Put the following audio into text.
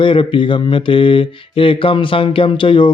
गम्यते। एकं साङ्ख्यं च।